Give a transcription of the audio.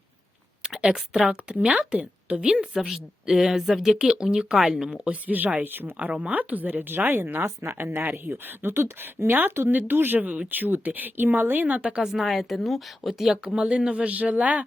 Екстракт м'яти, то він завдяки унікальному освіжаючому аромату заряджає нас на енергію. Ну тут м'яту не дуже чути. І малина така, знаєте, ну от як малинове желе.